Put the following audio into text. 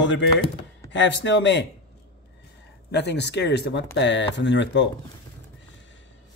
Polar bear, half snowman. Nothing scares the Wampa from the North Pole.